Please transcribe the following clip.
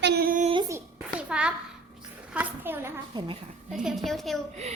เป็นสีฟ้าพาสเทลนะคะ เห็นไหมคะ เทลเทลเทล